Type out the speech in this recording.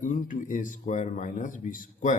Into a square minus b square.